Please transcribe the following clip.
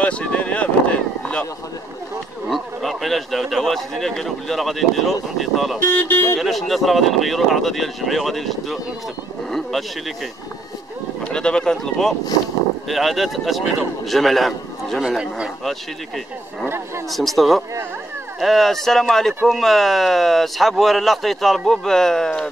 سيدي يا فهمتي، لا ما لقيناش دعوه سيدي. قالوا باللي راه غادي نديروا فهمتي طلب، ما قالوش الناس راه غادي نغيروا الأعضاء ديال الجمعية وغادي نجدوا المكتب. هذا الشيء اللي كاين. وحنا دابا كنطلبوا اعاده اسميتو الجمع العام. الجمع العام. هذا الشيء اللي كاين. سي مصطفى. السلام عليكم. أصحاب ورلاق يطالبوا.